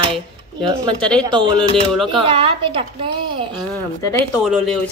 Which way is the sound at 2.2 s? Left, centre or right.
Centre.